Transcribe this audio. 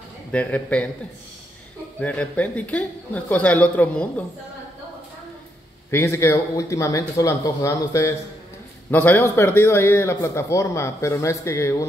De repente. De repente, ¿y qué? No es cosa del otro mundo. Fíjense que últimamente solo antojos dando ustedes. Nos habíamos perdido ahí de la plataforma, pero no es que uno